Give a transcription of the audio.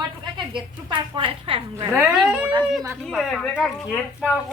মই তোক একে গেটটো পাৰ কৰাই থৈ আহোঁগৈ। কি মদাহী মানুহ কি বাপা। এনেকা গেট পাৰ।